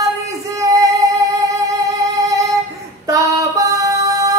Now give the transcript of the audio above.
से ताबा।